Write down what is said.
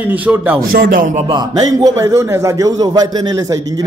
Ni showdown. Showdown, baba. Na hii nguo, by the way, unaweza geuza uvae tena ile side ingine.